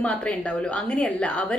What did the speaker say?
മാത്രമേ ഉണ്ടാവുള്ളൂ. അങ്ങനെയല്ല, അവർ.